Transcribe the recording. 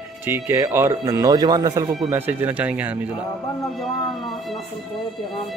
ठीक है, और नौजवान नस्ल को कोई मैसेज देना चाहेंगे हमीदुल्लाह? नौजवान नस्ल को ये पैगाम।